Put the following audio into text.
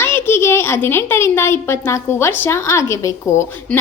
ನಾಯಕಿಗೆ 18ರಿಂದ 24 ವರ್ಷ ಆಗಬೇಕು.